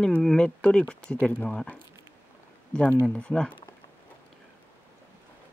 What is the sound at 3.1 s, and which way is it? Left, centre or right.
Speech, centre.